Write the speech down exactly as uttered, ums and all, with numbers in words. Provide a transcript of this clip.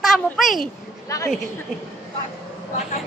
Mo pa eh.